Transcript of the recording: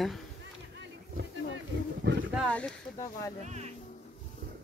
Да, Алексу давали.